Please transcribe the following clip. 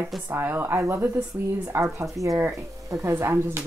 The style. I love that the sleeves are puffier because I'm just